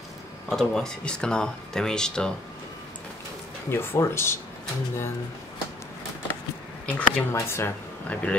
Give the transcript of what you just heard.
Otherwise, it's gonna damage the your foliage. And then, including myself, I believe.